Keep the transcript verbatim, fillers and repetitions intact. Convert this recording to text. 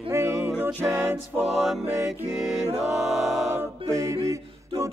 Ain't no chance for making up, baby. Don't.